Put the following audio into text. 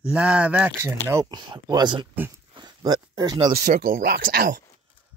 Live action. Nope, it wasn't. But there's another circle of rocks. Ow!